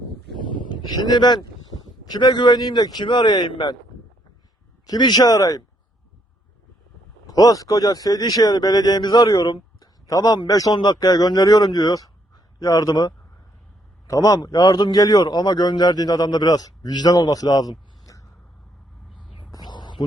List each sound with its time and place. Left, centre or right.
0.7 s speech: left
4.9 s a man's voice: left
7.3 s speech: left
14.1 s a man's voice: left
19.5 s whispering: left